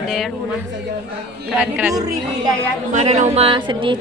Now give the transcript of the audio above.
Deh rumah. Keren-keren. Kemarin Oma sedih.